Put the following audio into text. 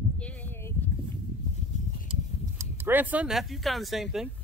Yay. Grandson, nephew, kind of the same thing.